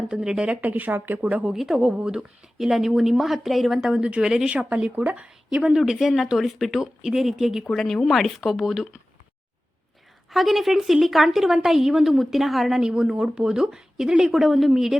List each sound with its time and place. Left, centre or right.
0.1 s speech: centre
0.6 s speech: right
0.9 s speech: right
1.2 s speech: right
1.5 s speech: centre
3.9 s speech: right
4.5 s speech: right
5.7 s speech: centre
7.7 s speech: centre
10.2 s speech: centre
12.8 s speech: centre